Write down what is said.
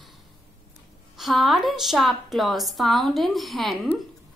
Hard and sharp claws found in hen.